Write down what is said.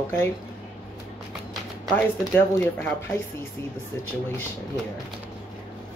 Okay? Why is the devil here for how Pisces see the situation here?